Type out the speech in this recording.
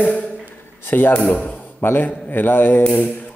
Sellarlo, ¿vale?